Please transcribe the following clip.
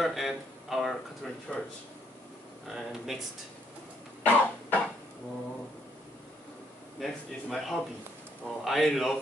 At our Catholic Church. And next is my hobby. I love